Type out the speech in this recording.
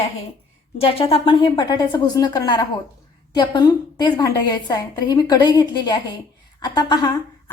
आहे. ज्याच्यात आपण हे बटाट्याचं भुजणं करणार आहोत ते आपण तेच भांडं घ्यायचं आहे. तर ही मी कढई घेतलेली आहे. आता पहा.